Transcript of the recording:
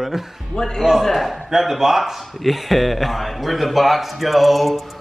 What is that? Grab the box? Yeah. All right, where'd the box go?